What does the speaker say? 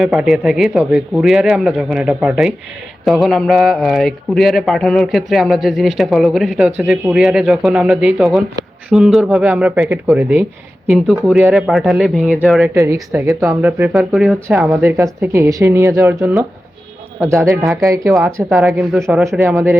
পাঠিয়ে থাকি। তবে কুরিয়ারে আমরা যখন এটা পাঠাই তখন আমরা কুরিয়ারে পাঠানোর ক্ষেত্রে আমরা যে জিনিসটা ফলো করি সেটা হচ্ছে যে কুরিয়ারে যখন আমরা দিই তখন সুন্দরভাবে আমরা প্যাকেট করে দিই, কিন্তু কুরিয়ারে পাঠালে ভেঙে যাওয়ার একটা রিস্ক থাকে। তো আমরা প্রেফার করি হচ্ছে আমাদের কাছ থেকে এসে নিয়ে যাওয়ার জন্য। যাদের ঢাকায় কেউ আছে তারা কিন্তু সরাসরি আমাদের।